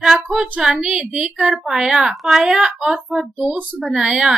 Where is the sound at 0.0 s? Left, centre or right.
Centre.